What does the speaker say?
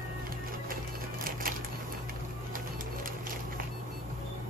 (no speech)